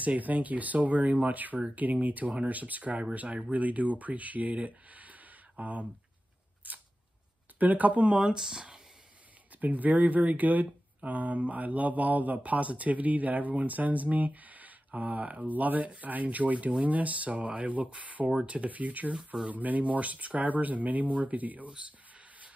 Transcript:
Say thank you so very much for getting me to 100 subscribers. I really do appreciate it. It's been a couple months. It's been very, very good. I love all the positivity that everyone sends me. I love it. I enjoy doing this, so I look forward to the future for many more subscribers and many more videos.